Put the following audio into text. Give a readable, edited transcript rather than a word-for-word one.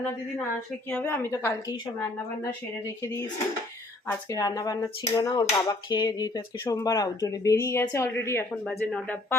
দিদি না আসলে কি হবে, আমি তো কালকেই সব রান্না বান্না সেরে রেখে দিয়েছি। আজকে রান্না বান্না ছিল না, ওর বাবা খেয়ে, যেহেতু আজকে সোমবার, আউটডোরে বেরিয়ে গেছে অলরেডি। এখন বাজে 9টা।